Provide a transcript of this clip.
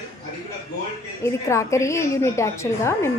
ఇది crockery unit యాక్చువల్గా మేము.